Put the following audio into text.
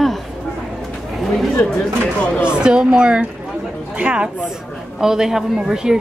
Still more hats. Oh, they have them over here.